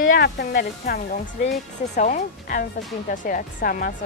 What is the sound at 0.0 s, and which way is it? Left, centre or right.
Speech, left.